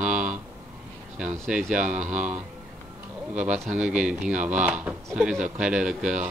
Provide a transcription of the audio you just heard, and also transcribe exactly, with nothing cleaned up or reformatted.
哈，想睡觉了哈。爸爸唱歌给你听好不好？唱一首快乐的歌哦。